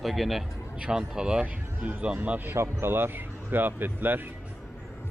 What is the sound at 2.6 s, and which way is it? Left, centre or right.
Speech, right.